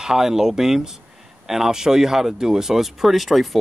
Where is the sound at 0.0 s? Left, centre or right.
Centre.